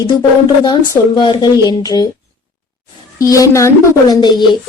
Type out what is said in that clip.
இது போன்றுதான் சொல்வார்கள் என்று. என் அன்பு குழந்தையே,